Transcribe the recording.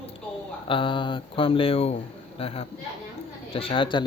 ความเร็วนะครับ จะช้าจะ